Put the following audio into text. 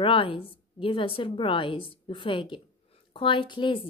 Surprise, give a surprise، يفاجئ. Quite lazy.